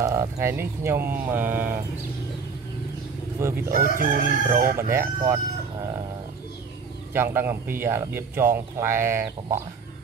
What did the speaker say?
ថ្ងៃនេះខ្ញុំធ្វើវីដេអូជូនប្រូម្នាក់គាត់ចង់ដឹងអំពីរបៀបចងផ្លែបបក់។